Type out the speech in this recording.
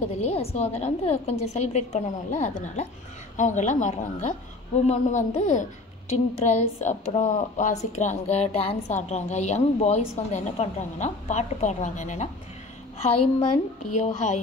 இல்லையா? ஸோ அதில் வந்து கொஞ்சம் செலிப்ரேட் பண்ணணும்ல, அதனால அவங்கெல்லாம் வர்றாங்க. உமன் வந்து டிம்ப்ரல்ஸ் அப்புறம் வாசிக்கிறாங்க, டான்ஸ் ஆடுறாங்க. யங் பாய்ஸ் வந்து என்ன பண்ணுறாங்கன்னா பாட்டு பாடுறாங்க. என்னென்னா ஹைமன் யோ.